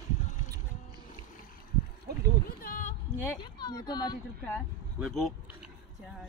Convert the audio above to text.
Nie, nie to má trubka. Lebo? Ťahaj.